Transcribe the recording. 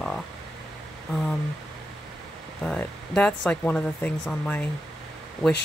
But that's like one of the things on my wish.